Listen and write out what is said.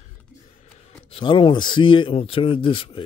So I don't want to see it. I'm going to turn it this way.